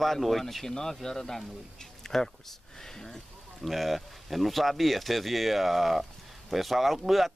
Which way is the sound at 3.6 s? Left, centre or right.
Centre.